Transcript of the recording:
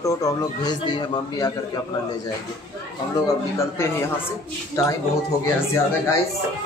तो हम लोग भेज दिए हैं, मम्मी आकर के अपना ले जाएंगे। हम लोग अब निकलते हैं यहाँ से, टाइम बहुत हो गया ज़्यादा गाइस।